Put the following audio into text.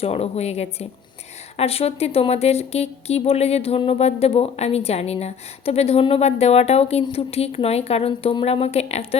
জড়ো হয়ে গেছে। আর সত্যি তোমাদেরকে কি বলে যে ধন্যবাদ দেবো আমি জানি না, তবে ধন্যবাদ দেওয়াটাও কিন্তু ঠিক নয়, কারণ তোমরা আমাকে এত।